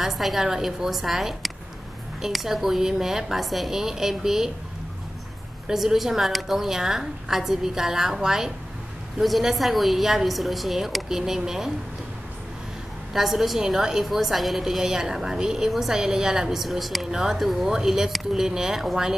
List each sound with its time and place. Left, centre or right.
0.0 s speech: centre
5.7 s a woman's voice: centre
13.1 s a woman's voice: centre